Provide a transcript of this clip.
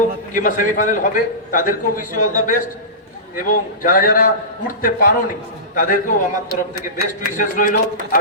কিংবা সেমিফাইনাল হবে, তাদেরকেও wish you all the best. এবং যারা যারা উঠতে পারোনি, তাদেরকেও আমার তরফ থেকে বেস্ট উইশেস রইল।